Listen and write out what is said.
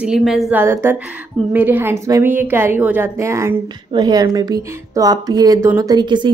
इसलिए मैं ज़्यादातर मेरे हैंड्स में भी ये कैरी हो जाते हैं एंड हेयर में भी, तो आप ये दोनों तरीके से।